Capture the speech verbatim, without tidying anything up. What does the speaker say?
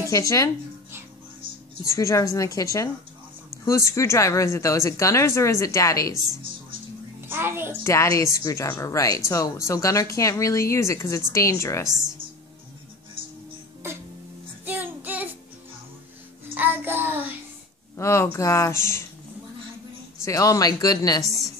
Kitchen? The screwdriver's in the kitchen? Whose screwdriver is it, though? Is it Gunner's or is it Daddy's? Daddy. Daddy's screwdriver, right. So, so Gunner can't really use it because it's dangerous. Do this. Oh, gosh. Oh, gosh. Say, oh, my goodness.